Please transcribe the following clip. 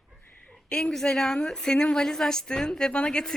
En güzel anı senin valiz açtığın ve bana getir.